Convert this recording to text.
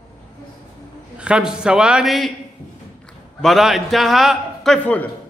5 ثواني. براء انتهى، قف هنا.